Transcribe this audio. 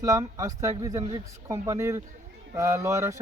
ইসলাম, আস্থা এগ্রি জেনারিক্স কোম্পানির লয়ার।